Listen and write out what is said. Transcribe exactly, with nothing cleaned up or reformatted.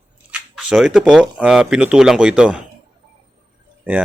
So ito po, uh, pinutulan ko ito. Ayan.